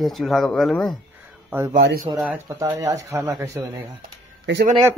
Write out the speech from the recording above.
ये चूल्हा के बगल में, और बारिश हो रहा है तो पता नहीं आज खाना कैसे बनेगा, कैसे बनेगा।